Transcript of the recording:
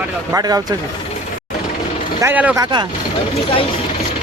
भाटगावचंच आहे. काय झालं हो काका?